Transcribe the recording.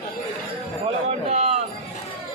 বলো।